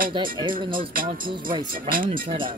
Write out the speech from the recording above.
All that air and those molecules race around and try to